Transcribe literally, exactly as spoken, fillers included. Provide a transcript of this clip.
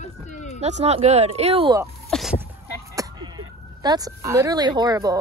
That's not good. Ew. That's literally horrible.